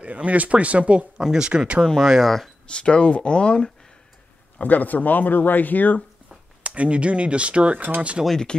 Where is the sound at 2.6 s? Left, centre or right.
Left.